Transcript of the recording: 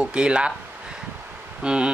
Kilat.